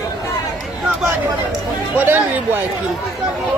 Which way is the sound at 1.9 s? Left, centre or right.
Right.